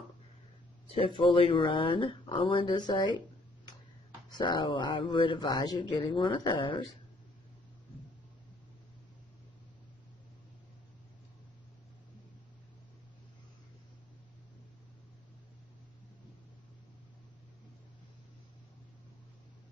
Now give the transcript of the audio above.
To fully run on Windows 8. So I would advise you getting one of those.